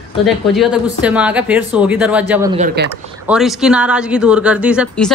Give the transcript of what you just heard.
तो देखो जी, वो तो गुस्से में आके फिर सो गई दरवाजा बंद करके, और इसकी नाराजगी दूर कर दी। इसे।